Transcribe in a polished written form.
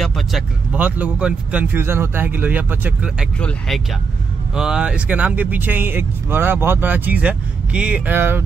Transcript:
पचक्र, बहुत लोगों को कंफ्यूजन होता है कि लोहिया पचक्र एक्चुअल है क्या। इसके नाम के पीछे ही एक बहुत बड़ा चीज़ है कि।